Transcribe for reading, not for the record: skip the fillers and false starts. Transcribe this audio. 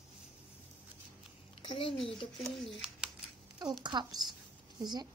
Kalau ni, dia punya ni. Oh, cups. Is it?